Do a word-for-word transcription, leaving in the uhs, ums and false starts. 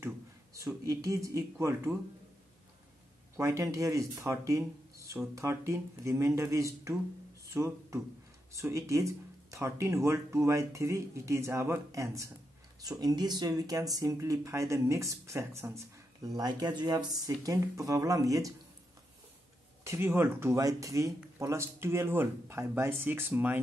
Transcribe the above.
two. So it is equal to quotient here is thirteen, so thirteen, remainder is two, so two. So it is thirteen whole two by three, it is our answer. So in this way we can simplify the mixed fractions. Like as we have second problem is three whole two by three plus twelve whole five by six minus.